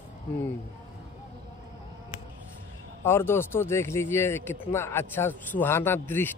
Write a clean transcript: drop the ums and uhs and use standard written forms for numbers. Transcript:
और दोस्तों देख लीजिए कितना अच्छा सुहाना दृश्य।